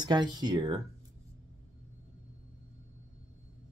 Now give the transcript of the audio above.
This guy here.